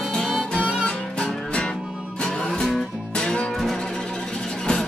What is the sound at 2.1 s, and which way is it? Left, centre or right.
Music, left.